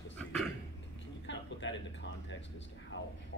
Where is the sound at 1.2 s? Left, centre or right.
Left.